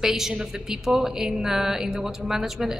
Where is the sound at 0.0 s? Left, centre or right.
Centre.